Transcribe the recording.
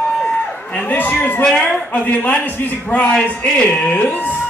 And this year's winner of the Atlantis Music Prize is...